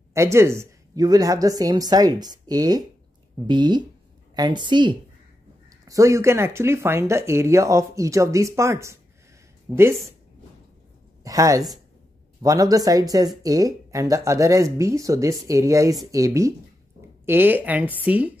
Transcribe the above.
edges, you will have the same sides, A, B and C. So you can actually find the area of each of these parts. This has one of the sides as A and the other as B, so this area is AB. A and C,